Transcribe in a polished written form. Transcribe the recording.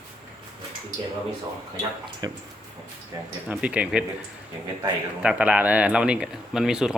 พริกแกงเรามีสองขยัก ครับ แกงเผ็ด พริกแกงเผ็ด แกงเผ็ดไต้ครับผม จากตลาดเออแล้ววันนี้มันมีสูตรของ